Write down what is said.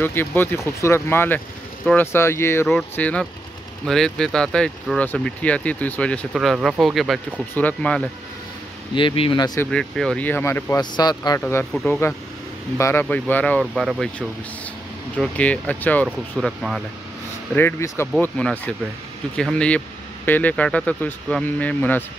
जो कि बहुत ही खूबसूरत माल है। थोड़ा सा ये रोड से ना रेत वेत आता है, थोड़ा सा मिट्टी आती है, तो इस वजह से थोड़ा रफ हो गया, बाकी खूबसूरत माल है। ये भी मुनासिब रेट पे। और ये हमारे पास 7-8 हज़ार फुट होगा, 12 बाई 12 और 12 बाई 24, जो कि अच्छा और ख़ूबसूरत माल है। रेट भी इसका बहुत मुनासिब है, क्योंकि हमने ये पहले काटा था तो इसको हमने मुनासिब।